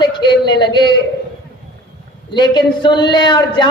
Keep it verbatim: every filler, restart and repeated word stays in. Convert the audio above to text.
से खेलने लगे। लेकिन सुन लें और जान।